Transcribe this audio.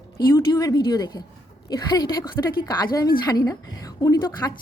ইউটিউবের ভিডিও দেখে। এবার এটা কতটা কি কাজ হয় আমি জানি না, উনি তো খাচ্ছেন।